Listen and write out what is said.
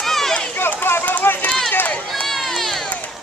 Let's go, 5-0, get the game!